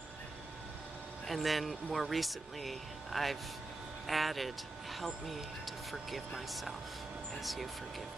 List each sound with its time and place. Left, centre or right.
1.2 s speech: centre